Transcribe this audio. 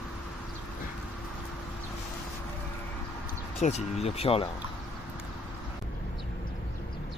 这鲫鱼就漂亮了。